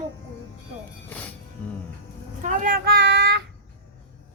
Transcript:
먹고 있어. 사마가.